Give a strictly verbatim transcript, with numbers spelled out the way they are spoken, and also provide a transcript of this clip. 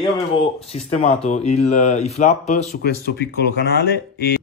Io avevo sistemato il, i flap su questo piccolo canale e